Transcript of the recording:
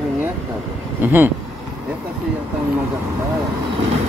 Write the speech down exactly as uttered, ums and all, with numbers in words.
En estas, Uh-huh. Estas sí ya están más gastadas.